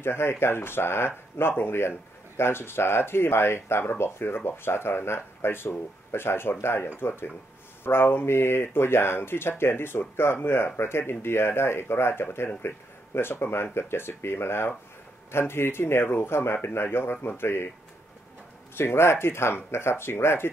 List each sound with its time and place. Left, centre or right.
0.0 s speech: left
18.8 s speech: left